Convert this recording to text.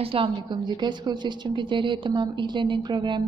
अस्सलाम वालेकुम। ज़िक्र स्कूल सिस्टम के ज़रिए तमाम e learning programme.